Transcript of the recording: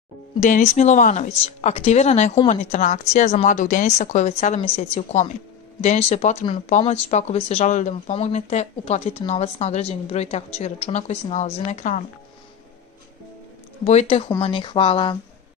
Denis Milovanović. Aktivirana je humanitarna akcija za mladog Denisa koji je već 7 meseci u komi. Denisu je potrebna pomoć, pa ako biste želeli da mu pomognete, uplatite novac na određeni broj tekućeg računa koji se nalazi na ekranu. Budite humani, hvala.